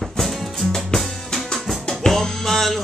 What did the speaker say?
Woman.